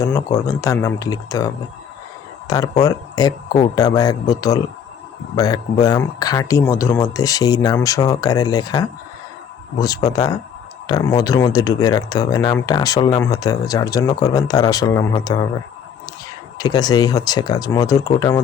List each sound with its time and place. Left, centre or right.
0.0 s speech: centre
16.6 s speech: centre